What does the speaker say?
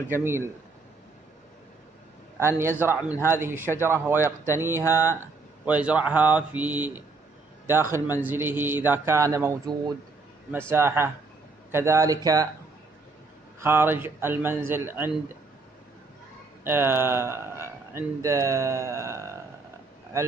الجميل أن يزرع من هذه الشجرة ويقتنيها ويزرعها في داخل منزله إذا كان موجود مساحة، كذلك خارج المنزل عند.